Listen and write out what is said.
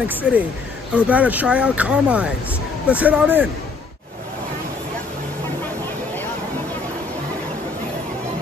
City. I'm about to try out Carmine's. Let's head on in.